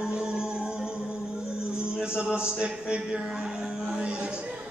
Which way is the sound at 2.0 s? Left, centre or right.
Centre.